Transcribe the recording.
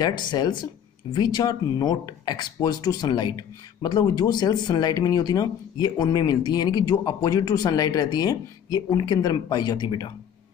That cells which are not expose to sunlight, मतलब जो sales sunlight में नहीं होती ना, ये उनमें मिलती हैं, यानी कि जो opposite to sunlight रहती हैं ये उनके अंदर पाई जाती है बेटा।